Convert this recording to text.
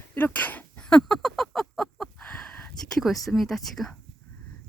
이렇게 지키고 있습니다, 지금.